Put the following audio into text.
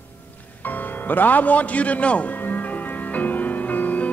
But I want you to know.